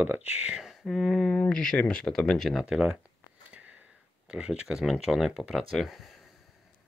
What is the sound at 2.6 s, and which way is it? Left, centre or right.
Speech, centre.